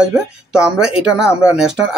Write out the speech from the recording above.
আসবে। তো আমরা এটা না, আমরা ন্যাশনাল।